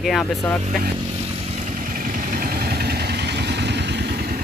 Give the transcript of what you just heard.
यहाँ पे सड़क पे।